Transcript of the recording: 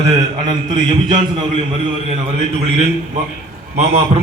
அண்ணன் திரு எபி ஜான்சன் அவர்களையும் வருக வருக என வரவேற்றுக் கொள்கிறேன். மாமா.